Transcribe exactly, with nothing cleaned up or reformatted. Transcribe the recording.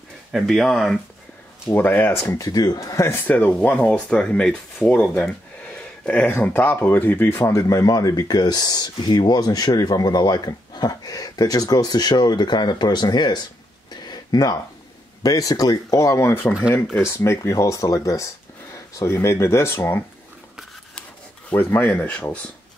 and beyond what I asked him to do. Instead of one holster, he made four of them. And on top of it, he refunded my money because he wasn't sure if I'm gonna like him. That just goes to show you the kind of person he is. Now, basically, all I wanted from him is make me holster like this. So he made me this one with my initials.